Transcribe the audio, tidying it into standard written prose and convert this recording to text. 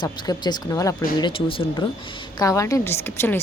Subscribe చేసుకున్న వాళ్ళు అప్పుడు వీడియో చూసుండ్రు. కావాలంటే నేను డిస్క్రిప్షన్లో.